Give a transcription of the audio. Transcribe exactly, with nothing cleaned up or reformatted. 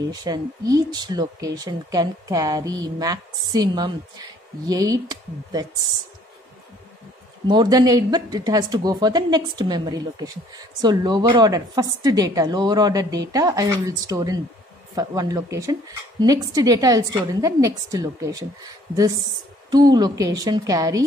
Each location can carry maximum eight bits. More than eight bit, it has to go for the next memory location. So lower order, first data, lower order data I will store in one location. Next data I will store in the next location. This two location carry.